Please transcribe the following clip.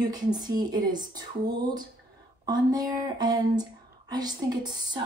You can see it is tooled on there, and I just think it's so